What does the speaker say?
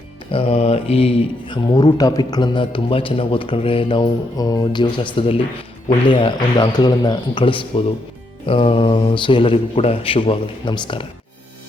ಈ ಮೂರು ಟಾಪಿಕ್ಗಳನ್ನು ತುಂಬ ಚೆನ್ನಾಗಿ ಓದ್ಕೊಂಡ್ರೆ ನಾವು ಜೀವಶಾಸ್ತ್ರದಲ್ಲಿ ಒಳ್ಳೆಯ ಒಂದು ಅಂಕಗಳನ್ನು ಗಳಿಸ್ಬೋದು. ಸೊ ಎಲ್ಲರಿಗೂ ಕೂಡ ಶುಭವಾಗಲಿ. ನಮಸ್ಕಾರ.